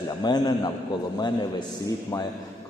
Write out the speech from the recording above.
Для мене, навколо мене весь світ має.